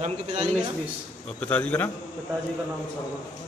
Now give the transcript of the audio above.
19-20। और पिताजी का नाम? पिताजी का नाम सरवन।